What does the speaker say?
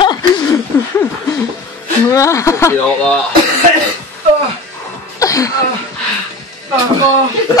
Fucking hot that.